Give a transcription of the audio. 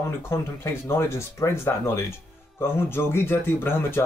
Someone who contemplates knowledge and spreads that knowledge. Kahun Jogi Jati Brahmachari.